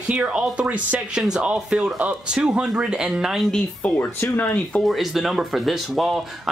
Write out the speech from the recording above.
Here, all three sections all filled up, 294. 294 is the number for this wall.